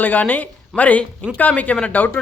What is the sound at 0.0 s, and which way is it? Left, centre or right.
Speech, left.